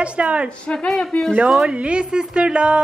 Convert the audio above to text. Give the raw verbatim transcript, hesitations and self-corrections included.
Arkadaşlar. Şaka yapıyorsun. Lolli Sister'lar.